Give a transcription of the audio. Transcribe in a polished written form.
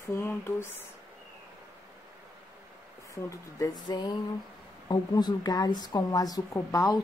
Fundos, fundo do desenho, alguns lugares com o azul cobalto.